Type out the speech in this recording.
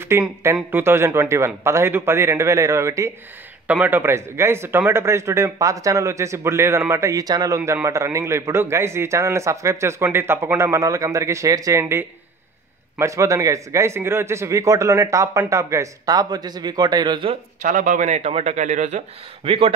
15/10/2021, 15/10/2021 tomato price. Guys, tomato price today పాత channel వచ్చేసి ఇప్పుడు లేదనమాట, ఈ ఛానల్ ఉందన్నమాట రన్నింగ్లో ఇప్పుడు. గైస్, ఈ ఛానల్ని సబ్స్క్రైబ్ చేసుకోండి, తప్పకుండా మన వాళ్ళకి అందరికీ షేర్ చేయండి, మర్చిపోతాను గైస్. గైస్, ఈరోజు వచ్చేసి వీకోటలోనే top and top guys. Top వచ్చేసి వీకోట. ఈరోజు చాలా బాగున్నాయి టొమాటో కాయలు. ఈరోజు వీకోట.